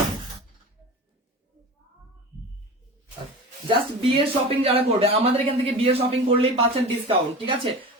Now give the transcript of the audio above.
Just বিয়ের shopping যারা করবে আমাদের এখান থেকে বিয়ের শপিং করলেই পাচ্ছেন ডিসকাউন্ট, ঠিক আছে?